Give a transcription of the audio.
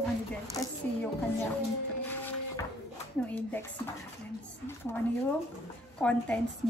Ano din, kasi yung kanyang intro, yung index niya. Ayan, kung ano yung contents niya.